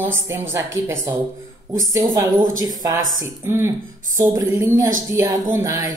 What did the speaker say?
Nós temos aqui, pessoal, o seu valor de face 1 sobre linhas diagonais.